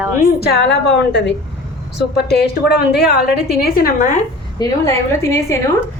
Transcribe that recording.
చాలా బాగుంటుంది, super taste కూడా ఉంది. ఆల్రెడీ తినేసానమ్మా, నేను లైవ్లో తినేసాను.